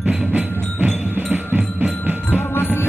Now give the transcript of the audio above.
Formasi.